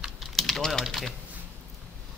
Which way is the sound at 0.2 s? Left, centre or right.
Centre.